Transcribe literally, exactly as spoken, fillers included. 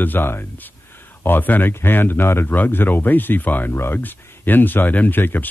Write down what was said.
Designs. Authentic hand-knotted rugs at Ovesi Fine Rugs, inside M. Jacobs.